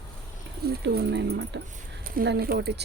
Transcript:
Two ఉన్నాయన్నమాట. ఇందాక నీకు ఒకటి.